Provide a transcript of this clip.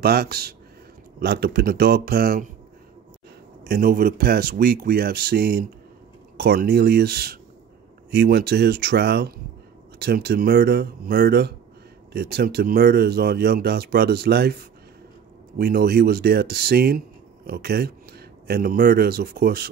Box, locked up in the dog pound. And over the past week, we have seen Cornelius. He went to his trial, attempted murder, murder. The attempted murder is on Young Doss brother's life. We know he was there at the scene, okay? And the murder is, of course,